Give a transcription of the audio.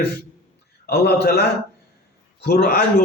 Allah Teala Kur'an.